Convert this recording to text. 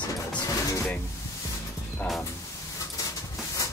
It's removing.